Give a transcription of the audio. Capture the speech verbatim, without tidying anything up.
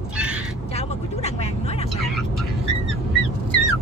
Chào mà cô chú đàng hoàng, nói đàng hoàng.